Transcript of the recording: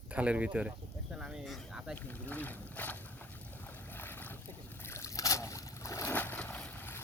খালের ভিতরে। আমি।